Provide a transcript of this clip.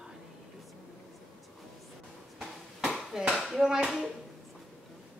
But you don't like it?